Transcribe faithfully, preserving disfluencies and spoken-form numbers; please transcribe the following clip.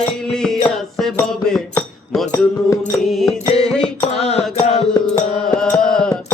ইলিয়াসে ভবে, মজনু নিজেই পাগাল্লা।